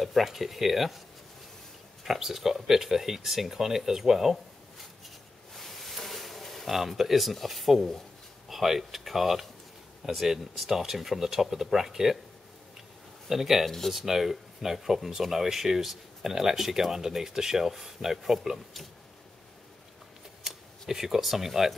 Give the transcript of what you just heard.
bracket here, perhaps it's got a bit of a heatsink on it as well, but isn't a full height card, as in starting from the top of the bracket, then again there's no problems or no issues, and it'll actually go underneath the shelf, no problem. If you've got something like